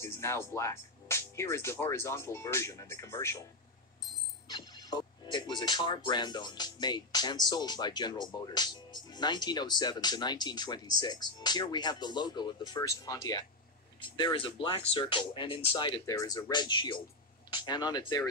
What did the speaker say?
Is now black. Here is the horizontal version and a commercial. It was a car brand owned, made, and sold by General Motors. 1907 to 1926, here we have the logo of the first Pontiac. There is a black circle and inside it there is a red shield. And on it there